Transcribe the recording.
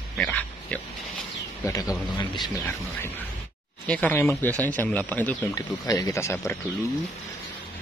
Merah. Yuk. Gak ada keuntungan, bismillahirrahmanirrahim. Ya karena emang biasanya jam 8 itu belum dibuka ya, kita sabar dulu.